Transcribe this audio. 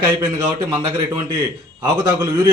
అయిపోయింది కాబట్టి మన దగ్గర ఎటువంటి అవకతవకలు యూరియా.